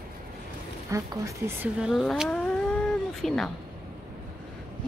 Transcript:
A Costa e Silva é lá no final.